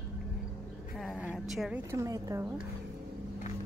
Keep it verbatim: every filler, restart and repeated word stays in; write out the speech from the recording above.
Uh, cherry tomato.